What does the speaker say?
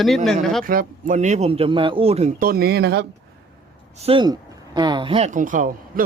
ชนิดหนึ่งนะครับ วันนี้ผมจะมาอู้ถึงต้นนี้นะครับ ซึ่ง ฮากของเขาเริ่ม